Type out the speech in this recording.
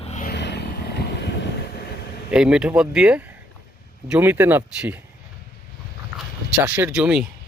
এই মেঠো পথ দিয়ে জমিতে নামছি, চাষের জমি।